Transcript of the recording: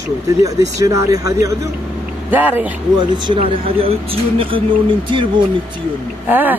Cwayt. Days ca n rriḥ ad iɛdu. D rriḥ. Wah, days ca n rriḥ ad iɛdu, ttiyyu-nni qa wenni n tirbu-nni, ttiyyu-nni.